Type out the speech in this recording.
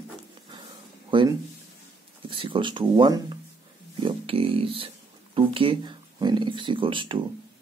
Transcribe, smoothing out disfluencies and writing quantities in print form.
When x equals to 1, P of k is 2k. When x equals to